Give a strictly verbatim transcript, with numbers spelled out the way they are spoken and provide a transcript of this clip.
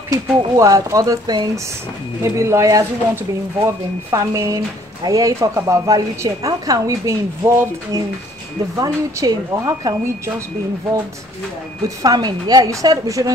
People who are other things, maybe lawyers who want to be involved in farming. I hear you talk about value chain. How can we be involved in the value chain, or how can we just be involved with farming? Yeah, you said we shouldn't.